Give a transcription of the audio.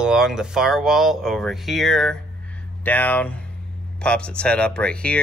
Along the far wall over here, down, pops its head up right here.